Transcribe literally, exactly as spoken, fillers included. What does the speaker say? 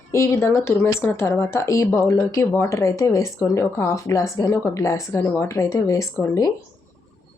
ఈ విధంగా తురిమేసుకున్న తర్వాత ఈ బౌల్లోకి వాటర్ అయితే వేసుకోండి. ఒక హాఫ్ గ్లాస్ కానీ ఒక గ్లాస్ కానీ వాటర్ అయితే వేసుకోండి.